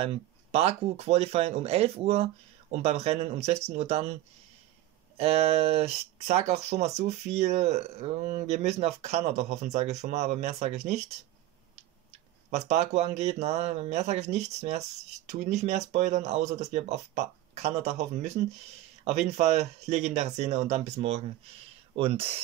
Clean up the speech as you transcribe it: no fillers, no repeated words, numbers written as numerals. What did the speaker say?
Beim Baku Qualifying um 11 Uhr und beim Rennen um 16 Uhr dann. Ich sag auch schon mal so viel, wir müssen auf Kanada hoffen, sage ich schon mal, aber mehr sage ich nicht. Was Baku angeht, na, mehr sage ich nicht, ich tue nicht mehr spoilern, außer dass wir auf Kanada hoffen müssen. Auf jeden Fall legendäre Szene und dann bis morgen. Und